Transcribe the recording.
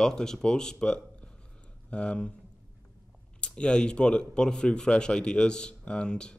I suppose, but yeah, he's brought a few fresh ideas, and